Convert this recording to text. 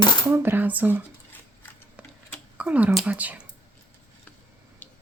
Od razu kolorować.